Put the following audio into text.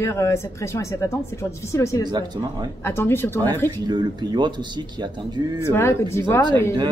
Cette pression et cette attente, c'est toujours difficile aussi d'être attendu, surtout en Afrique. Puis le pays hôte aussi qui est attendu. Voilà, Côte d'Ivoire.